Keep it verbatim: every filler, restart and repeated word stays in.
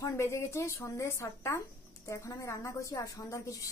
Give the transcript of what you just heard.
এখন বেজে গেছে সন্ধ্যে সাতটা, তো এখন আমি রান্না করছি। আর সন্ধ্যার কিছু।